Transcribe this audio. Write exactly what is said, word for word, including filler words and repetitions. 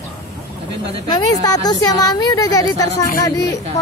Mami, statusnya Mami udah jadi tersangka di.